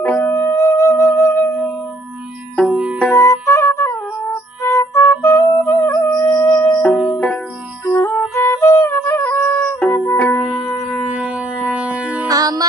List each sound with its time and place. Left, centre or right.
0.0 s music: left
0.3 s music: left
2.6 s music: centre
3.1 s music: left
7.9 s music: left
10.4 s music: centre
11.1 s music: centre
12.3 s music: right